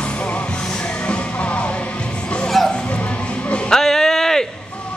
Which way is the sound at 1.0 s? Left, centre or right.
Left.